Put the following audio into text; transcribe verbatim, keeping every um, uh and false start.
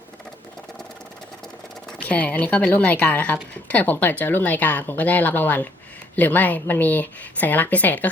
โอเค อันนี้ก็เป็นรูปนาฬิกานะครับ ถ้าผมเปิดเจอรูปนาฬิกา ผมก็ได้รับรางวัล หรือไม่ มันมีสัญลักษณ์พิเศษก็